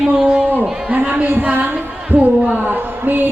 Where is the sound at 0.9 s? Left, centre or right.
Right.